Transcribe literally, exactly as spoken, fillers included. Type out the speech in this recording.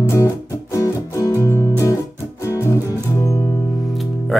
All right.